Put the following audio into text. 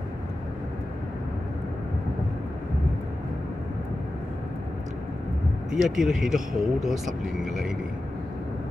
呢一啲都起咗好多十年㗎啦，呢啲。